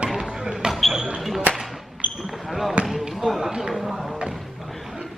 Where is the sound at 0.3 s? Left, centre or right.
Right.